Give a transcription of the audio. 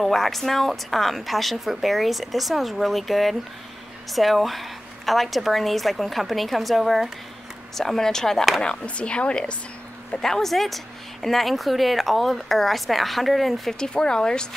Wax melt, passion fruit berries. This smells really good. So I like to burn these like when company comes over. So I'm going to try that one out and see how it is. But that was it. And that included all of, or I spent $154.